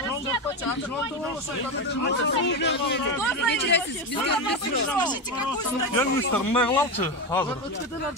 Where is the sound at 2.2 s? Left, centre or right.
Left.